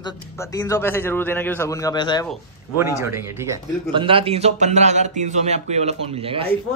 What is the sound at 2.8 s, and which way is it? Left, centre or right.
A man's voice, centre.